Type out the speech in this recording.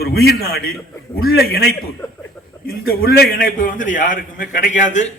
ஒரு உயிர் நாடி, உள்ள இணைப்பு. இந்த உள்ள இணைப்பு வந்து யாருக்குமே கிடைக்காது.